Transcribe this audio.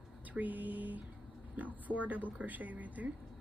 4 double crochet right there.